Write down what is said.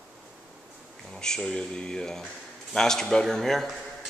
And I'll show you the master bedroom here.